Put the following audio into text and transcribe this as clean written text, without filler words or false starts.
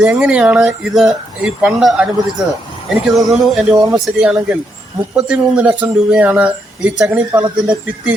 എങ്ങനെയാണ് ഇത് ഈ ഫണ്ട് അനുവദിച്ചത്? എനിക്ക് തോന്നുന്നു, എന്റെ ഓർമ്മ ശരിയാണെങ്കിൽ 33 ലക്ഷം രൂപയാണ് ഈ ചകിണിപ്പാലത്തിന്റെ ഭിത്തി